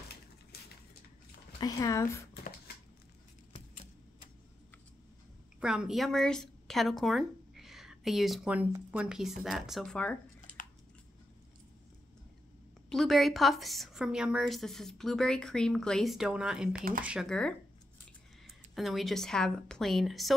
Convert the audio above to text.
I have from Yummers kettle corn. I used one piece of that so far. Blueberry puffs from Yummers. This is blueberry cream glazed donut and pink sugar. And then we just have plain